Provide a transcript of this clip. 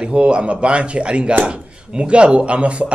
Hariho amabanki ari ngaha, mugabo.